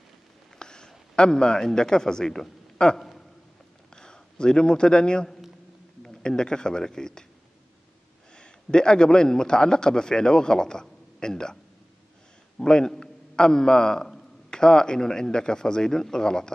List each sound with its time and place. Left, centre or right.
0.6 s a man's voice: centre
3.0 s a sound: centre
3.9 s a man's voice: centre
8.4 s a man's voice: centre
12.5 s a man's voice: centre